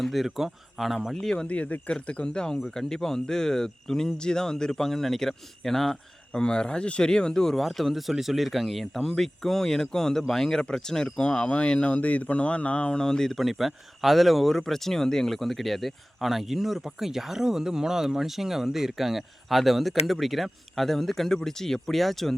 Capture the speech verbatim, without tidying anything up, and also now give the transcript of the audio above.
வந்து இருக்கும். ஆனால் மல்லியை வந்து எதிர்க்கிறதுக்கு வந்து அவங்க கண்டிப்பாக வந்து துணிஞ்சு தான் வந்து இருப்பாங்கன்னு நினைக்கிறேன். ஏன்னா ராஜேஸ்வரியே வந்து ஒரு வார்த்தை வந்து சொல்லி சொல்லியிருக்காங்க, என் தம்பிக்கும் எனக்கும் வந்து பயங்கர பிரச்சனை இருக்கும், அவன் என்னை வந்து இது பண்ணுவான், நான் அவனை வந்து இது பண்ணிப்பேன், அதில் ஒரு பிரச்சனையும் வந்து எங்களுக்கு வந்து கிடையாது. ஆனால் இன்னொரு பக்கம் யாரோ வந்து மூணாவது மனுஷங்க வந்து இருக்காங்க, அதை வந்து கண்டுபிடிக்கிறேன், அதை வந்து கண்டுபிடிச்சி எப்படியாச்சும் வந்து.